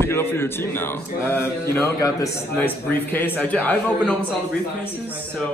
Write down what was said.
Pick it up for your team now. You know, got this nice briefcase. I've opened almost all the briefcases, so.